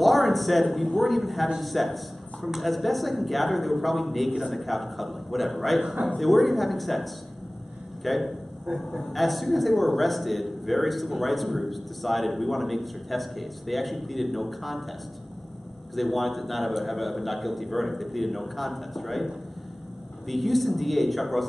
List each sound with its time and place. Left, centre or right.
0.0 s a sound: centre
0.9 s a man's voice: centre
15.9 s speech: centre
20.2 s speech: centre